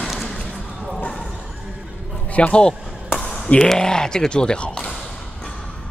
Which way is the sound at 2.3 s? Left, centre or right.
Left.